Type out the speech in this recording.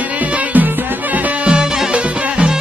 (no speech)